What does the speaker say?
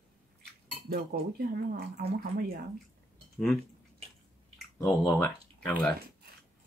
Đồ cũ chứ không có ngon, ông không có dở. Ừ. Ngon ngon à, ăn lại.